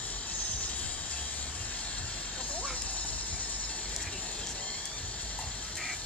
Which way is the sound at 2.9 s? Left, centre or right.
Left.